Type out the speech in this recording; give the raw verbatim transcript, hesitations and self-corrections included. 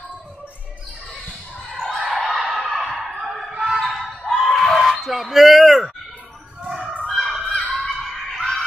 Good job, Mir.